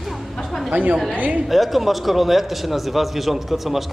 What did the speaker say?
Masz ładne Aniołki? A jaką masz koronę? Jak to się nazywa zwierzątko, co masz?